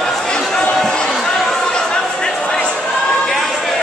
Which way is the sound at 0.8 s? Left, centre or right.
Centre.